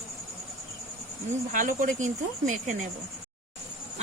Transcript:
ভালো করে কিন্তু মেখে নেব।